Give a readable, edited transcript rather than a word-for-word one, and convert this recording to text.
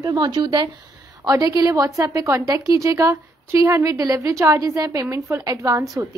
पे मौजूद है। ऑर्डर के लिए व्हाट्सएप पे कांटेक्ट कीजिएगा। 300 डिलीवरी चार्जेस हैं, payment full advance होती।